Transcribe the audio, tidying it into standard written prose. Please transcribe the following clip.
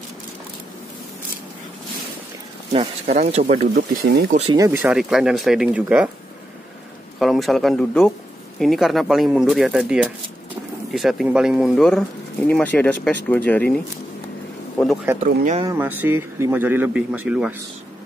Nah, sekarang coba duduk di sini. Kursinya bisa recline dan sliding juga. Kalau misalkan duduk, ini karena paling mundur ya tadi ya. Di setting paling mundur, ini masih ada space 2 jari nih. Untuk headroomnya masih 5 jari lebih, masih luas.